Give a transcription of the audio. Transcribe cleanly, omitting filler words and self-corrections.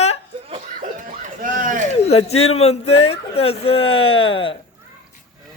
सचिन म्हणतोय तस.